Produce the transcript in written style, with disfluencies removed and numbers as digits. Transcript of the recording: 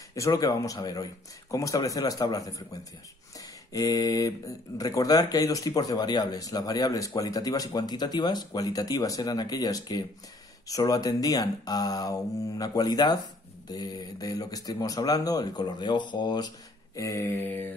Eso es lo que vamos a ver hoy, cómo establecer las tablas de frecuencias. Recordar que hay dos tipos de variables, las variables cualitativas y cuantitativas. Cualitativas eran aquellas que solo atendían a una cualidad de lo que estemos hablando, el color de ojos,